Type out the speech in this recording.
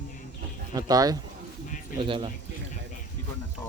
มาต่อย ไปใส่ละ